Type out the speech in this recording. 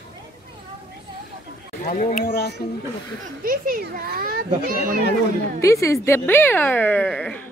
This is the bear.